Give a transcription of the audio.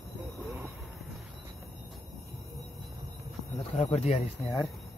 हालत खराब कर दी यार इसने यार।